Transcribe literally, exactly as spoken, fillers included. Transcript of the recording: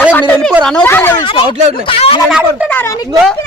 అరే మీరు వెళ్ళిపోరు, అనవసరంగా పిలిచిన. వదిలే, వదిలే. మీరు వెళ్ళిపోరు. ఇంగో.